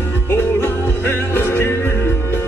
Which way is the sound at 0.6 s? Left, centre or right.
Left.